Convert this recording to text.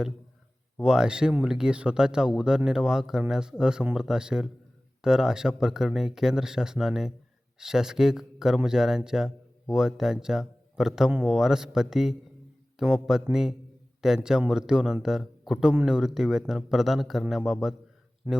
व अशी मुलगी स्वतःचा उदरनिर्वाह करण्यास असमर्थ असेल तर अशा प्रकरणी केंद्र शासनाने शासकीय कर्मचाऱ्यांच्या व त्यांच्या प्रथम वारस पती किंवा पत्नी त्यांच्या मृत्यूनंतर कुटुंब निवृत्ती वेतन प्रदान करण्याबाबत.